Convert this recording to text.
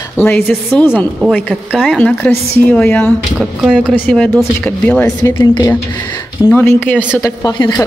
Lazy Susan. Ой, какая она красивая. Какая красивая досочка. Белая, светленькая, новенькая. Все так пахнет.